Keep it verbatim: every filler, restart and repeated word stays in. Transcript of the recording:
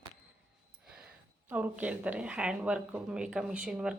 ಅವರು ಕೇಳ್ತಾರೆ, hand work ಬೇಕಾ, ಮಿಷಿನ್ ವರ್ಕ್.